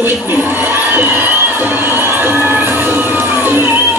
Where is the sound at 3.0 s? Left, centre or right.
Left.